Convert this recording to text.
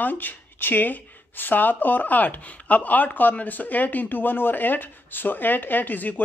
5, 6, 7 और 8। अब 8 कॉर्नर है, so 8 into 1 over 8, so 8 8 is equal।